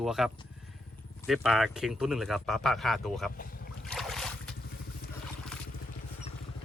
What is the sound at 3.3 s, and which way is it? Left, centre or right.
Boat, left.